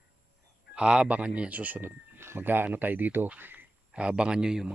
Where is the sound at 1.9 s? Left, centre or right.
Right.